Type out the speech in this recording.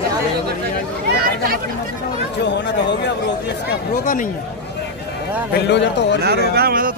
जो होना तो हो गया, अब रोक दिया इसका। रोका नहीं है बुलडोजर तो और भी रोका।